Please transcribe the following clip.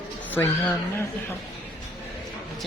สวยงามมากนะครับ